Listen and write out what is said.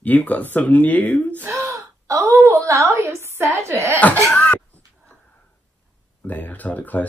You've got some news. Oh, well, now you've said it. There, you have to hold it close.